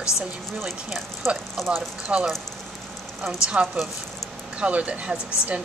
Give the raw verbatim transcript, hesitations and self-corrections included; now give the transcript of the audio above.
So you really can't put a lot of color on top of color that has extended.